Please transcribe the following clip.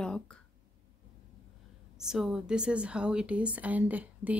Lock. So this is how it is, and the